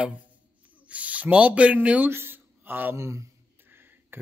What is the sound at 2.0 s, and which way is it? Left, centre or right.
Speech, right.